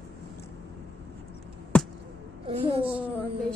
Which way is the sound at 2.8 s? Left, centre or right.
Centre.